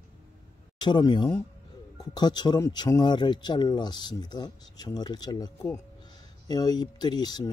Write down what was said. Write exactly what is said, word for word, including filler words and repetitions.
처럼요, 국화처럼 정화를 잘랐습니다. 정화를 잘랐고 잎들이 있으면.